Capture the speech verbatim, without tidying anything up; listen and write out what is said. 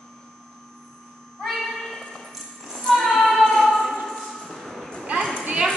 Break. God damn.